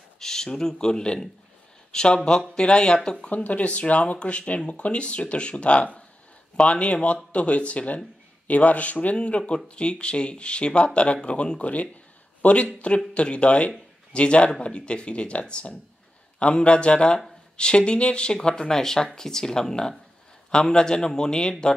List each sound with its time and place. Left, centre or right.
0.2 s speech: centre